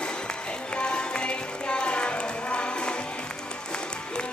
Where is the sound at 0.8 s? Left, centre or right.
Left.